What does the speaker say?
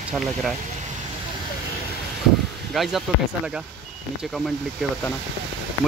अच्छा लग रहा है। गाइस आपको कैसा लगा नीचे कमेंट लिख के बताना।